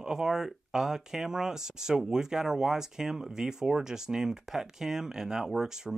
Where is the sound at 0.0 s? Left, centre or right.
Centre.